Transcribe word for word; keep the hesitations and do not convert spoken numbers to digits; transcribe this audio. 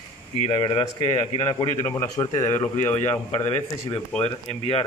Y la verdad es que aquí en el acuario tenemos la suerte de haberlo criado ya un par de veces y de poder enviar.